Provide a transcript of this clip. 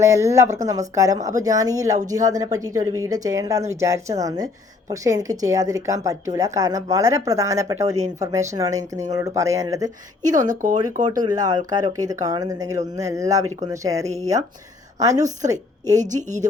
എല്ലാവർക്കും നമസ്കാരം. അപ്പോൾ ഞാൻ ഈ ലവ് ജിഹാദിനെ പറ്റിയിട്ട് ഒരു വീഡിയോ ചെയ്യേണ്ടെന്ന് വിചാരിച്ചതാണ്. പക്ഷേ എനിക്ക് ചെയ്യാതിരിക്കാൻ പറ്റൂല. കാരണം വളരെ പ്രധാനപ്പെട്ട ഒരു ഇൻഫർമേഷനാണ് എനിക്ക് നിങ്ങളോട് പറയാനുള്ളത്. ഇതൊന്ന് കോഴിക്കോട്ടുള്ള ആൾക്കാരൊക്കെ ഇത് കാണുന്നുണ്ടെങ്കിൽ ഒന്ന് എല്ലാവർക്കും ഒന്ന് ഷെയർ ചെയ്യുക. അനുശ്രീ, ഏജ്.